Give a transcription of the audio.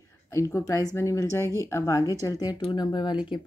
इनको price money मिल जाएगी। अब आगे चलते हैं 2 नंबर वाले के।